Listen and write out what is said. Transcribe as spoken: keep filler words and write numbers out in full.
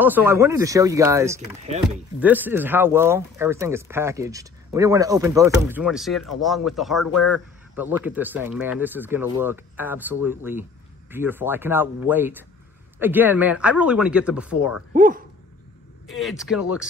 Also, I wanted to show you guys, Freaking heavy. This is how well everything is packaged. We didn't want to open both of them because we wanted to see it along with the hardware. But look at this thing, man. This is gonna look absolutely beautiful. I cannot wait. Again, man, I really want to get the before. Whew. It's gonna look